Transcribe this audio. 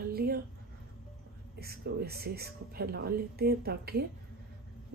लिया, इसको ऐसे इसको फैला लेते हैं ताकि।